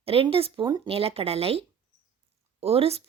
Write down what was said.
2 spoon நிலக்கடலை, 1 spoon.